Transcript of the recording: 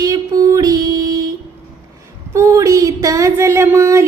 पुडी पुडीत जलमली.